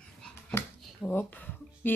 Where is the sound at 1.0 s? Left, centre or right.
Left.